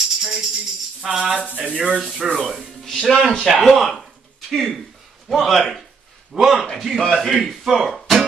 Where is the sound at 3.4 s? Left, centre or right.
Centre.